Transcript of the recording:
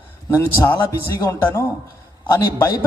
నేను చాలా బిజీగా ఉంటాను అని బైబిల్.